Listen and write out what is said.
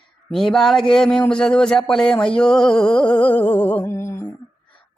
మీ బాలకే మేము చదువు చెప్పలేమయ్యో.